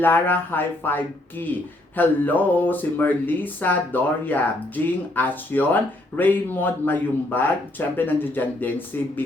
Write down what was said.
Lara High Five Key. Hello, si Merlisa Doria, Jing Asion, Raymond Mayumbag, syempre nandiyan dyan din si